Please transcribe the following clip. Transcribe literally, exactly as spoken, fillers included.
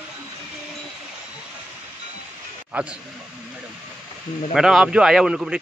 आज मैडम, आप जो आया उनको।